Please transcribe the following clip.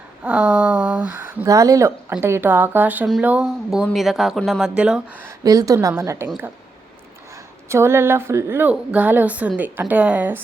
గాలిలో అంటే ఇటు ఆకాశంలో భూమి మీద కాకుండా మధ్యలో వెళ్తున్నాం అన్నట్టు. ఇంకా చెవులల్లో ఫుల్ గాలి వస్తుంది. అంటే.